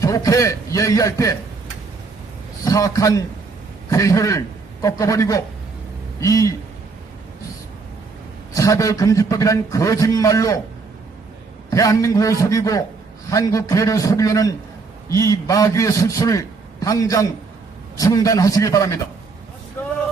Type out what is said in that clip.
좋게 얘기할 때 사악한 궤효를 꺾어버리고 이 차별금지법이란 거짓말로 대한민국을 속이고 한국 교회를 속이려는 이 마귀의 술수를 당장 중단하시길 바랍니다.